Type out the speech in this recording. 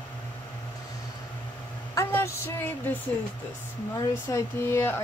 I'm not sure if this is the smartest idea.